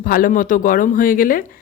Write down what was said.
ভালো মতো গরম হয়ে গেলে।